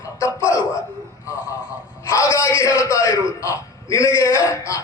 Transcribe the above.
ತಪ್ಪಲ್ವಾ ಅದು? ಹಾಗಾಗಿ ಹೇಳ್ತಾ ಇರುವುದು ನಿನಗೆ.